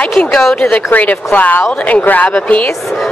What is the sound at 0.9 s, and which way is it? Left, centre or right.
A woman's voice, left.